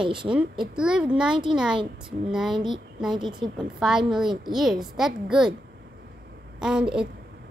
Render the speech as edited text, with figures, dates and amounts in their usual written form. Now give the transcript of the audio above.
It lived 99 to 93.5 million years. That's good. And it